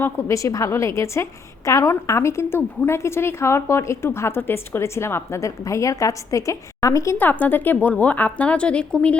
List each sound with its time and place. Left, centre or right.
0.0 s a woman's voice: left
7.2 s a woman's voice: left